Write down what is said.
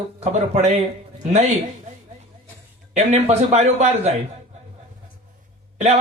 ખબર પડે નહીં. એમને એમ પછી બારો બહાર જાય. એટલે.